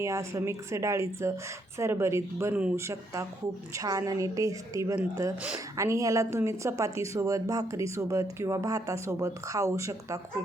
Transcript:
असं मिक्स डाळीचं सरबरीत बनवू शकता. खूप छान आणि टेस्टी बनतं आणि ह्याला तुम्ही चपातीसोबत, भाकरीसोबत किंवा भातासोबत खाऊ शकता. खूप.